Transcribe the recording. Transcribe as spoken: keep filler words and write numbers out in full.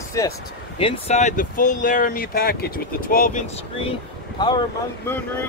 Assist. Inside the full Laramie package with the twelve inch screen, power moonroof.